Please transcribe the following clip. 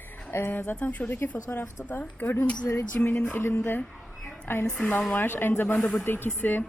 Zaten şuradaki fotoğrafta da gördüğünüz üzere Jimin'in elinde aynısından var. Aynı zamanda burada ikisi.